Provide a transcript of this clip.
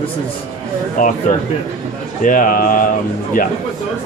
This is octal. Yeah, yeah.